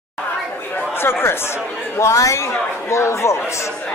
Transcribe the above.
So Chris, why LowellVotes?